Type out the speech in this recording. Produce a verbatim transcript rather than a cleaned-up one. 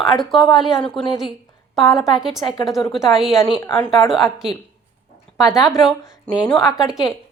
అడుక్కోవాలి అనుకునేది పాల ప్యాకెట్స్ ఎక్కడ దొరుకుతాయి అని అంటాడు అక్కి. పదా బ్రో, నేను అక్కడికే.